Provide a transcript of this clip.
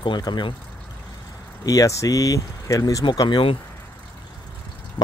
Con el camión. Y así el mismo camión.